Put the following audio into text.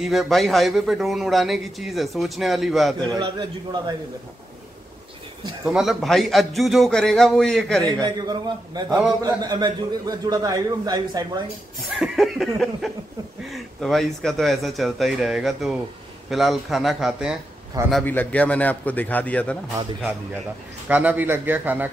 भाई हाईवे पे ड्रोन उड़ाने की चीज है, सोचने वाली बात है भाई। तो मतलब भाई अज्जू जो करेगा वो ये करेगा। मैं क्यों करूंगा? मैं तो हम अपना मैं जुड़ा था हाईवे, हम हाईवे साइड बढ़ाएंगे। तो भाई इसका तो ऐसा चलता ही रहेगा। तो फिलहाल खाना खाते हैं, खाना भी लग गया, मैंने आपको दिखा दिया था ना, हाँ दिखा दिया था, खाना भी लग गया, खाना।